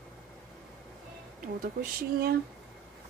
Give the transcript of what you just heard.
Outra coxinha.